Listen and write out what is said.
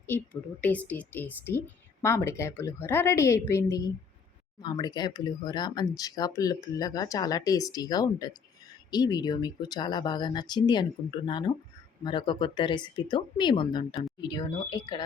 ఇప్పుడు tasty tasty మామిడికాయ పులిహోర ready అయిపోయింది. మామిడికాయ పులిహోర మంచిగా పుల్ల పుల్లగా చాలా టేస్టీగా ఉంటుంది. ఈ వీడియో మీకు చాలా బాగా నచ్చింది అనుకుంటున్నాను. మరొక కొత్త రెసిపీతో మీ ముందుంటాను. వీడియోను ఎక్కడ